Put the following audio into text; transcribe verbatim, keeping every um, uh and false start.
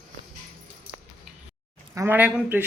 আমার এখন।